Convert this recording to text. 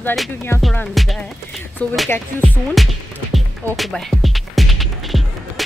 आ रही क्योंकि यहाँ थोड़ा अंधेरा है। So will catch you soon. Okay, bye.